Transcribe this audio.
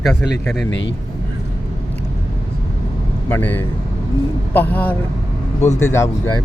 গাছালি এখানে নেই, মানে পাহাড় বলতে যা বোঝায়।